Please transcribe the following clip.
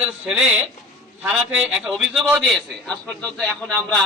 ছেলে থানাতে একটা অভিযোগও দিয়েছে, আজ পর্যন্ত এখন আমরা।